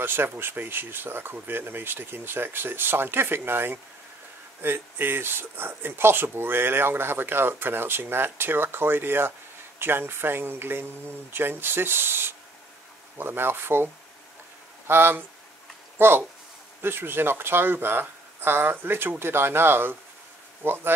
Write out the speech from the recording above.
Are several species that are called Vietnamese stick insects. Its scientific name, it is impossible really. I'm going to have a go at pronouncing that. Tirachoidea janfenglingensis. What a mouthful. Well, this was in October. Little did I know what